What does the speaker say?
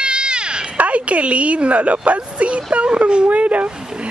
Ay, qué lindo los pasitos, me muero.